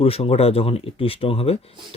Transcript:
পুরুষাঙ্গটা যখন একটু স্ট্রং হবে।